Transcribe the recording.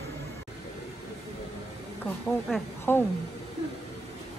Go home, eh, home.